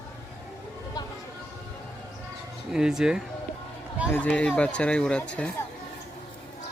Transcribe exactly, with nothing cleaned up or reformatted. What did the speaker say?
এই যে এই যে এই বাচ্চারাই উড়াচ্ছে।